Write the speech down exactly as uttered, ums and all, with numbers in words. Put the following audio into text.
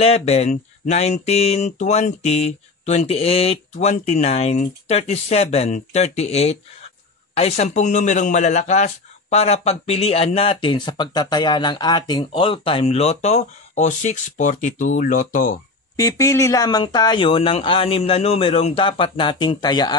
eleven, nineteen, twenty, twenty-eight, twenty-nine, thirty-seven, thirty-eight ay sampung numerong malalakas para pagpilian natin sa pagtataya ng ating all-time lotto o six forty-two lotto. Pipili lamang tayo ng anim na numerong dapat nating tayaan.